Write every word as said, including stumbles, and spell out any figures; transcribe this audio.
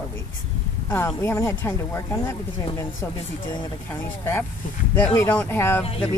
Weeks. Um, we haven't had time to work on that because we've been so busy dealing with the county's crap that we don't have, that we.